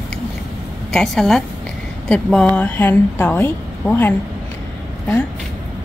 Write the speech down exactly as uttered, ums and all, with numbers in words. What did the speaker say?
Cải salad, thịt bò, hành, tỏi, củ hành. Đó.